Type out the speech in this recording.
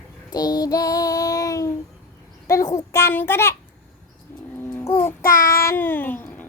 สีแดง เป็นคู่กันก็ได้ คู่กัน